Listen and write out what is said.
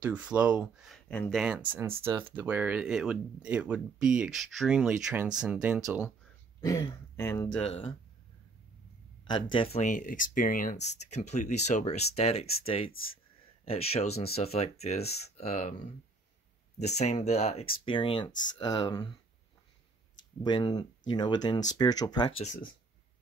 Through flow and dance and stuff, where it would be extremely transcendental. And I definitely experienced completely sober ecstatic states at shows and stuff like this. The same that I experience when, you know, within spiritual practices.